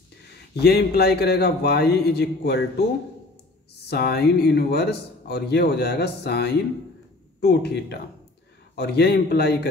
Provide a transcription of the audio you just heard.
ये इंप्लाई करेगा y is equal to sine inverse और ये हो जाएगा साइन 2 थीटा, और ये इंप्लाई।